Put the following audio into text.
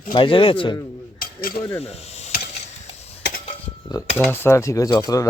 বাড়ি চলে যাচ্ছেন? রাস্তা ঠিক হয়েছে, অতটা।